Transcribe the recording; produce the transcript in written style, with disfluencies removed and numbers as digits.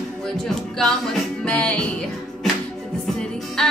Would you come with me to the city?